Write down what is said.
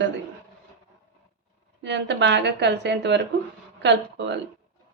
ఇదంతా బాగా కలిసేంత వరకు కలుపుకోవాలి.